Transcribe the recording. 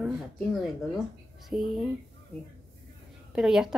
El atino del dolor. Sí. Sí. Pero ya está.